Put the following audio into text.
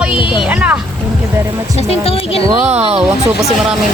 Ano? Thank you very much. Wow, ang sopas ay maraming.